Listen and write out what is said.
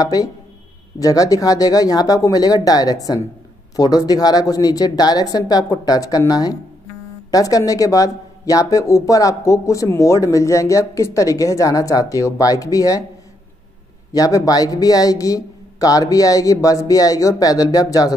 पे जगह दिखा देगा। यहाँ पे आपको मिलेगा डायरेक्शन, फोटोज़ दिखा रहा है कुछ नीचे, डायरेक्शन पे आपको टच करना है। टच करने के बाद यहाँ पे ऊपर आपको कुछ मोड मिल जाएंगे, आप किस तरीके से जाना चाहते हो। बाइक भी है यहाँ पे, बाइक भी आएगी, कार भी आएगी, बस भी आएगी और पैदल भी आप जा सकते।